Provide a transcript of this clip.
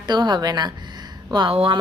হবে না। ওয়াও।